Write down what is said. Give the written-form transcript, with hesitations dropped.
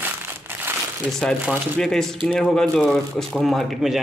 ये शायद 5 रुपये का स्पिनर होगा, जो इसको हम मार्केट में जाएँ।